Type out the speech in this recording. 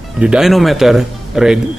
The dynamometer read